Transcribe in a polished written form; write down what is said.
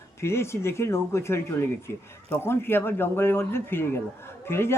ফিরে এসে দেখে নৌকো ছেড়ে চলে গেছে। তখন সে আবার জঙ্গলের মধ্যে ফিরে গেল। ফিরে।